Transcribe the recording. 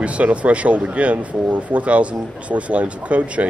We set a threshold again for 4,000 source lines of code change.